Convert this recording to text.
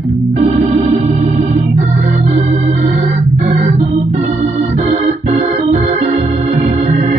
(no speech)